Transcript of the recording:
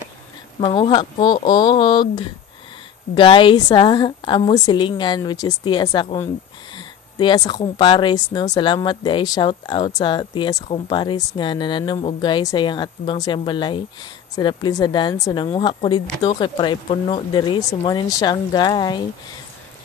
Manguha ko og guy sa amo silingan, which is tiya sa akong pares, no. Salamat di ay shout out sa tiya sa akong pares nga nananom og guy sa iyang atbang sa iyang balay sa daplin sa dan. So nanguha ko didto kay para ipuno diri. So mo siya ang guy.